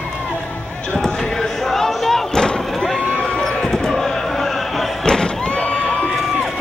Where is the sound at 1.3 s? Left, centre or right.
Centre.